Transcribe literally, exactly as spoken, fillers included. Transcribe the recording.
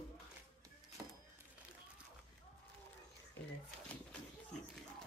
It's cute, cute, cute.